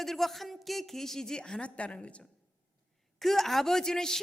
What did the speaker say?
들과 함께 계시지 않았다는 거죠. 그 아버지는.